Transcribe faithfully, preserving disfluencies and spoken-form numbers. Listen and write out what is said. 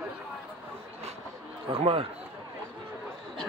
Wacht maar.